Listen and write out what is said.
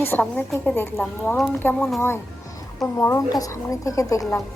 সামনে থেকে দেখলাম মরণ কেমন হয়, ওই মরণটা সামনে থেকে দেখলাম।